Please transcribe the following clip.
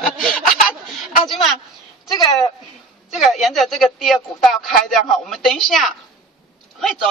啊，这嘛，这个沿着这个第二古道开这样哈，我们等一下会走。